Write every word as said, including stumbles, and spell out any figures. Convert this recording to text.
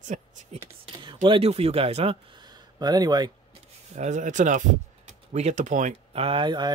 Jeez. What I do for you guys, huh? But anyway, that's enough. We get the point. I, I.